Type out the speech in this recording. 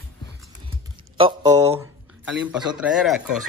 Oh, oh. Alguien pasó a traer a Coso.